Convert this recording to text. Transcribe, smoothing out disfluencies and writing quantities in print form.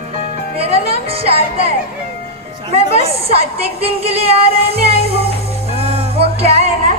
मेरा नाम शारदा है। मैं बस 7 एक दिन के लिए यहाँ रहने आई हूँ। वो क्या है ना।